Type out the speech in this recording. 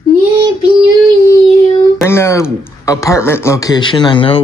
Happy New Year. In the apartment location, I know.